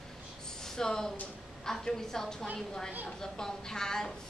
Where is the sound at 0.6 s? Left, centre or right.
Centre.